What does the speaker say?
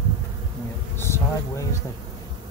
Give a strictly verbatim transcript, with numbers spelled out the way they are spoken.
Sideways, the